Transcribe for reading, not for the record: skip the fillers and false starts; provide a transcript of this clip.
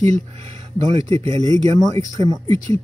Dans le TP. Elle est également extrêmement utile.